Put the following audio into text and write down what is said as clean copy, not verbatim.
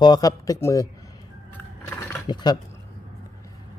พอครับ ตึกมือ นี่ครับ